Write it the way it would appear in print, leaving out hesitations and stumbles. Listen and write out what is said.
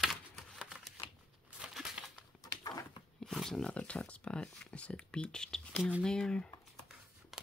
Here's another tuck spot. It says beached down there.